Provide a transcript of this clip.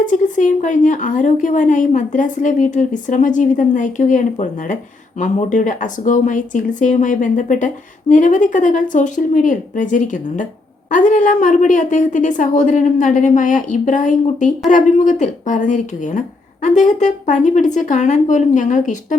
ചികിത്സയും കഴിഞ്ഞ് ആരോഗ്യവാനായി മദ്രാസിലെ വീട്ടിൽ വിശ്രമ ജീവിതം നയിക്കുകയാണിപ്പോൾ നടൻ. മമ്മൂട്ടിയുടെ അസുഖവുമായി ചികിത്സയുമായി ബന്ധപ്പെട്ട് നിരവധി കഥകൾ സോഷ്യൽ മീഡിയയിൽ പ്രചരിക്കുന്നുണ്ട്. അതിനെല്ലാം മറുപടി അദ്ദേഹത്തിന്റെ സഹോദരനും നടനുമായ ഇബ്രാഹിം കുട്ടി ഒരഭിമുഖത്തിൽ പറഞ്ഞിരിക്കുകയാണ്. അദ്ദേഹത്തെ പനി പിടിച്ച് കാണാൻ പോലും ഞങ്ങൾക്ക് ഇഷ്ടം.